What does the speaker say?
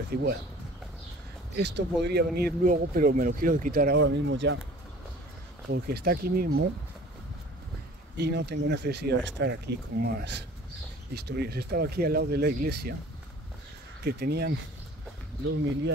Decir, bueno, esto podría venir luego, pero me lo quiero quitar ahora mismo ya, porque está aquí mismo y no tengo necesidad de estar aquí con más historias. Estaba aquí al lado de la iglesia que tenían los